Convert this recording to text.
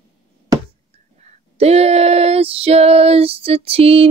There's just a teeny.